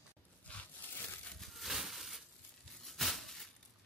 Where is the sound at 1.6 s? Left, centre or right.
Centre.